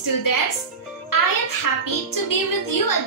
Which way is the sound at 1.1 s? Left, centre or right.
Left.